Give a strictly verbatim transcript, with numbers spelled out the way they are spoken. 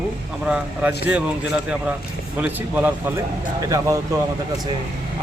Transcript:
আমরা রাজ্যে এবং জেলাতে আমরা বলেছি, বলার ফলে এটা আপাতত আমাদের কাছে।